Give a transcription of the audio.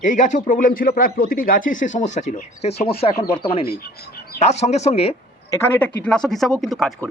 এই গাছেও প্রবলেম ছিল, প্রায় প্রতিটি গাছেই সে সমস্যা ছিল, সে সমস্যা এখন বর্তমানে নেই। তার সঙ্গে সঙ্গে এখানে এটা কীটনাশক হিসাবেও কিন্তু কাজ করবে।